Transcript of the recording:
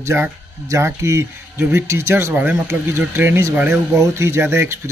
जहाँ की जो भी टीचर्स बाड़े, मतलब कि जो ट्रेनिज बाड़े, वो बहुत ही ज्यादा।